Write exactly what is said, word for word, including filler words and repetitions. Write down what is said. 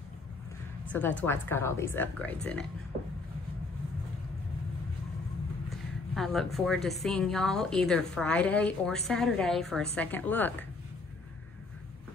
So that's why it's got all these upgrades in it. I look forward to seeing y'all either Friday or Saturday for a second look.